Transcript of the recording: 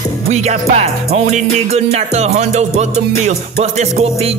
We got five on it, nigga, not the hundos, but the meals. Bust that scorpion.